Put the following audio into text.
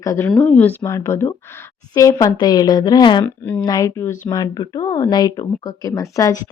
ಬೇಕಾದ್ರೂ ಯೂಸ್ ಮಾಡ್ಬೋದು. ಸೇಫ್ ಅಂತ ಹೇಳಿದ್ರೆ ನೈಟ್ ಯೂಸ್ ಮಾಡಿಬಿಟ್ಟು ನೈಟ್ ಮುಖಕ್ಕೆ ಮಸಾಜ್.